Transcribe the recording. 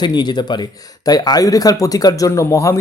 নিয়ে যেতে পারে। তাই আয়ুরেখার প্রতিকার জন্য।